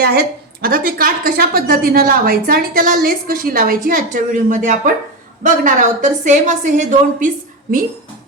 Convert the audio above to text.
आहेत. आता ते काठ कशा पद्धतीनं लावायचं आणि त्याला लेस कशी लावायची आजच्या व्हिडिओमध्ये आपण बघणार आहोत. तर सेम असे हे दोन पीस मी